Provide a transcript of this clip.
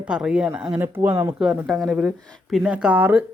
പറയുകയാണ്. അങ്ങനെ പോവാം നമുക്ക് പറഞ്ഞിട്ട് അങ്ങനെ ഇവർ പിന്നെ കാറ്.